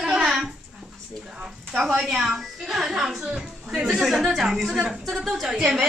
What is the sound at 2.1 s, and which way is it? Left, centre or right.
Speech, centre.